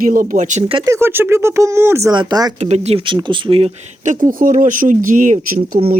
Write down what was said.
Білобоченка, ти хочеш, щоб Люба помурзала, так, тебе, дівчинку свою, таку хорошу дівчинку мою.